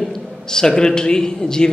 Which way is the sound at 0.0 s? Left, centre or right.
Centre.